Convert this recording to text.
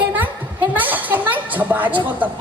เห็นไหมเห็นไหมเห็นไหม ชบาชอบตะ